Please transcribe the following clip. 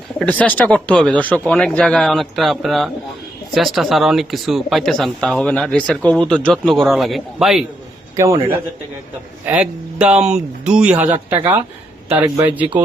একটু চেষ্টা করতে হবে দর্শক, অনেক জায়গায় অনেকটা আপনারা চেষ্টা ছাড়া অনেক কিছু পাইতে চান, তা হবে না। রেসের কবুতর যত্ন করা লাগে। ভাই কেমন এটা? একদম 2000 টাকা। তারেক ভাই যে।